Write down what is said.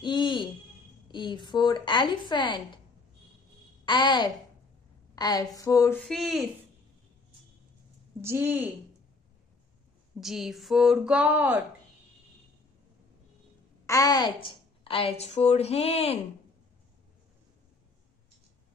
E, E for elephant. F, F for fish. G, G for goat. H, H for hen.